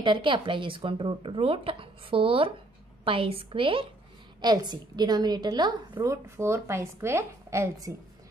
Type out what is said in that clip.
మీటర్కి apply చేసుకోండి. Root 4 pi square LC, డినామినేటర్లో root 4 pi square LC.